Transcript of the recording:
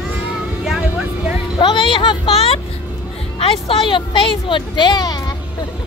Yeah, it was scary. Romeo, you have fun? I saw your face was there.